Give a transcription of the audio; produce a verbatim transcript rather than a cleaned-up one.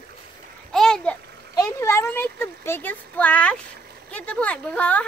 And and whoever makes the biggest splash gets the point. We're gonna